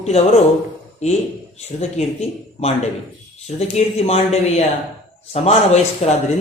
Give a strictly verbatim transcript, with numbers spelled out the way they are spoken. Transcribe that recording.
ಹುಟ್ಟಿದವರು ಈ ಶ್ರುತಕೀರ್ತಿ ಮಾಂಡವಿ. ಶ್ರುತಕೀರ್ತಿ ಮಾಂಡವಿಯ ಸಮಾನ ವಯಸ್ಕರಾದ್ದರಿಂದ.